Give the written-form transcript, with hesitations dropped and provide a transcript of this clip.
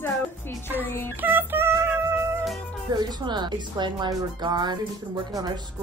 So featuring. We just want to explain why we were gone. We've just been working on our school.